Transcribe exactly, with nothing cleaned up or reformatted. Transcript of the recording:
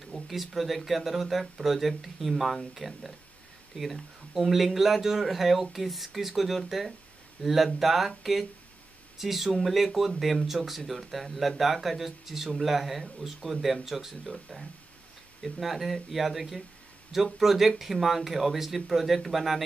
वो किस प्रोजेक्ट के अंदर होता है? प्रोजेक्ट हिमांक के अंदर, ठीक है ना। उमलिंगला जो है वो किस किस को जोड़ता है? लद्दाख के चिसुमले को देमचोक से जोड़ता है। लद्दाख का जो चिसुमला है उसको देमचोक से जोड़ता है। इतना याद रखिए। जो प्रोजेक्ट हिमांक है, ऑब्वियसली प्रोजेक्ट बनाने।